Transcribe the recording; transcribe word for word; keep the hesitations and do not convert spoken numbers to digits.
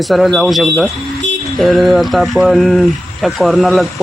सरळ जाऊ शकतो. तर आता आपण त्या कॉर्नरला.